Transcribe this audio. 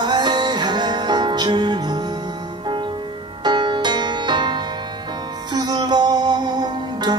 I have journeyed through the long dark.